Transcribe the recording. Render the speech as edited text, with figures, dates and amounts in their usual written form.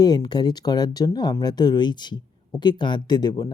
Encourage করার জন্য আমরা তো রয়েছি, ওকে কাঁদতে দেবো না।